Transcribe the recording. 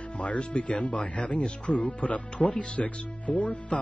Myers began by having his crew put up 26 4,000